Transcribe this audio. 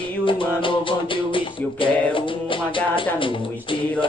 Os mano vão de uísque. Eu quero uma gata no estilo.